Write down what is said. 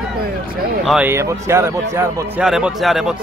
No, y boxear, boxear, boxear, boxear, boxear.